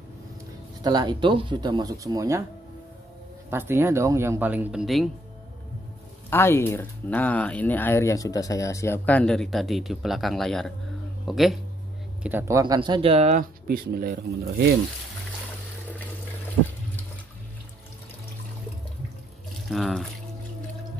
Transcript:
Setelah itu sudah masuk semuanya, pastinya dong yang paling penting air. Nah, ini air yang sudah saya siapkan dari tadi di belakang layar. Oke, kita tuangkan saja. Bismillahirrahmanirrahim. Nah,